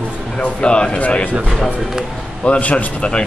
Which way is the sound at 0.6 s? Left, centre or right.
Centre.